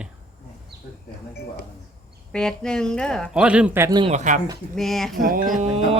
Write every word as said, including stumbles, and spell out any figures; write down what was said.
แปดหนึ่งเด้อ อ๋อลืมแปดหนึ่งเหรอครับ แม่ โอ้